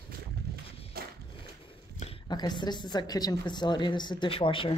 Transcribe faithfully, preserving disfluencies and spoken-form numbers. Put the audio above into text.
Okay, so this is a kitchen facility. This is a dishwasher.